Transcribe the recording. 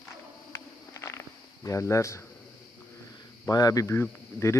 Yerler bayağı bir büyük deri.